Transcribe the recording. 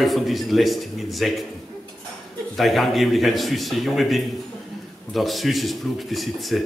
Von diesen lästigen Insekten. Und da ich angeblich ein süßer Junge bin und auch süßes Blut besitze,